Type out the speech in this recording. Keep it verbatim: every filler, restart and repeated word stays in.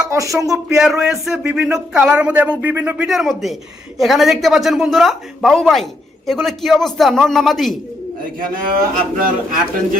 অসংখ্য পেয়ার রয়েছে বিভিন্ন কালারের মধ্যে এবং বিভিন্ন বিটের মধ্যে। এখানে দেখতে পাচ্ছেন বন্ধুরা, বাবু ভাই, এগুলো কি অবস্থা, নর না মাদি? এখানে আপনার আট ইঞ্চি।